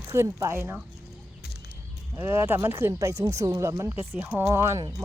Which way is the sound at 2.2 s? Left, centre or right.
Right.